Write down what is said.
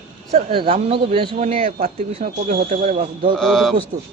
Sir, Ramnagar বিধানসভা নিয়ে প্রার্থী ঘোষণা কবে হতে পারে বা দল কতদূর প্রস্তুত?